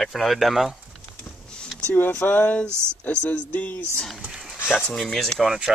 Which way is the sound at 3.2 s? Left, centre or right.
Left.